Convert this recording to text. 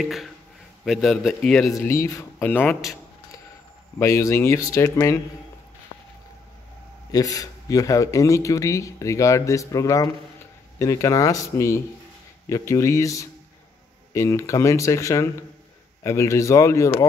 Whether the year is leap or not by using if statement. If you have any query regarding this program, then you can ask me your queries in comment section. I will resolve your